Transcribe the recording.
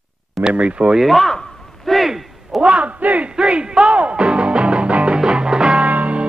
Memory for you. 1, 2, 1, 2, 3, 4.